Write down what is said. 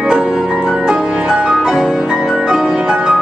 (no speech)